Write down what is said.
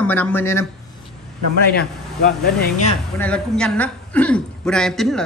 5 anh em, nằm ở đây nè. Rồi lên hàng nha, bữa nay lên cũng nhanh đó. Bữa nay em tính là.